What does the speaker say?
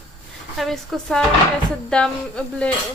अब इसको सर्व ऐसे दम उबले।